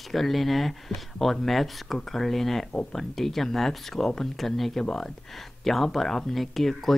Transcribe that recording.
कर लेना है और मैप्स को कर लेना है ओपन, ठीक है। मैप्स को ओपन करने के बाद यहाँ पर आपने कोई